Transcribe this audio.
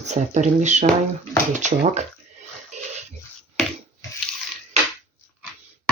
Це перемішаю, бурячок.